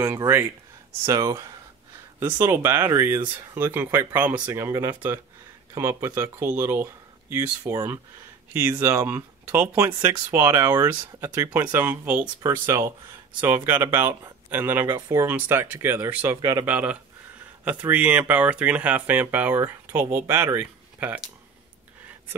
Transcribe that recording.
Doing great. So this little battery is looking quite promising. I'm gonna have to come up with a cool little use for him. He's 12.6 watt hours at 3.7 volts per cell. So I've got about, and then I've got four of them stacked together. So I've got about a 3 amp hour, 3.5 amp hour, 12 volt battery pack. It's